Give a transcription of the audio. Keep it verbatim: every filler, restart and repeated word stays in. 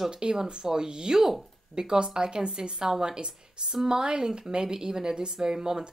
Even for you, because I can see someone is smiling, maybe even at this very moment.